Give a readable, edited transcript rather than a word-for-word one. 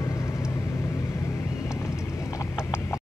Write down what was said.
(no speech)